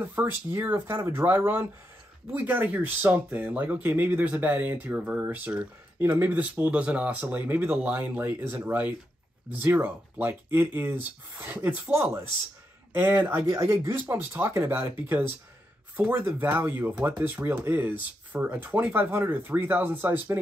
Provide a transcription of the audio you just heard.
The first year of kind of a dry run, we got to hear something. Like, okay, maybe there's a bad anti-reverse, or, you know, maybe the spool doesn't oscillate, maybe the line lay isn't right. Zero. Like, it's flawless. And I get goosebumps talking about it because for the value of what this reel is, for a 2500 or 3000 size spinning